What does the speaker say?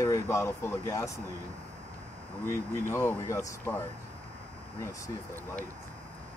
Gatorade bottle full of gasoline. And we know we got spark. We're gonna see if it lights.